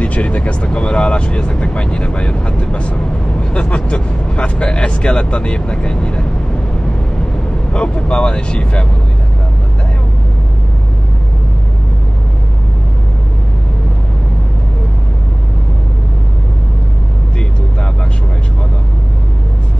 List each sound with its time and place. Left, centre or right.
0.0 s speech: left
7.7 s speech: left